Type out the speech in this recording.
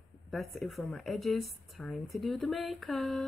That's it for my edges. Time to do the makeup.